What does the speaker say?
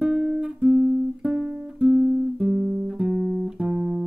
(no speech)